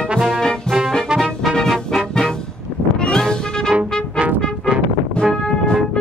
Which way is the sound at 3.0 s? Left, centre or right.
Centre.